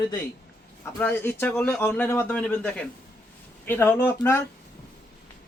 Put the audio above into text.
দেই, আপনারা ইচ্ছা করলে অনলাইনের মাধ্যমে নেবেন। দেখেন, এটা হলো আপনার।